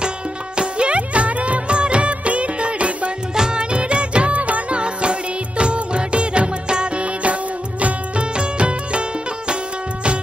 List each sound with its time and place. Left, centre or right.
0.6 s music of bollywood: right
3.3 s music: right